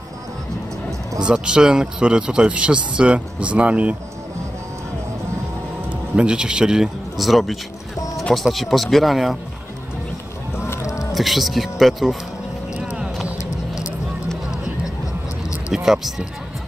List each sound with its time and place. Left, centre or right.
1.2 s speech: centre
6.1 s speech: centre
10.7 s music: left
11.1 s speech: centre
12.7 s vehicle: centre
15.7 s speech: centre